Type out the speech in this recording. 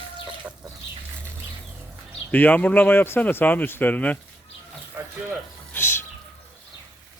Bir yağmurlama yapsana Sami üstlerine. Kaçıyorlar.